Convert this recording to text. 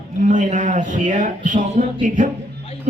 ไม่น่าเสียสองลูกติดครับ